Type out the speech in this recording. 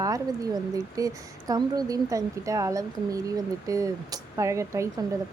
பார்வதி வந்துட்டு கம்ருதீன் தன்கிட்ட அளவுக்கு மீறி வந்துட்டு பழக ட்ரை பண்ணுறதை.